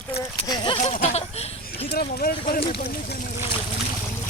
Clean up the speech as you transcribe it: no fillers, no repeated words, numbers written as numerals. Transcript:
ಈ ಥರ ಮೊಬೈಲ್ ಬನ್ನಿ ಬನ್ನಿ ಜನರು, ಬನ್ನಿ ಬನ್ನಿ.